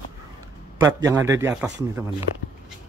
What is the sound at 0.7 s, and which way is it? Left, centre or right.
Speech, centre.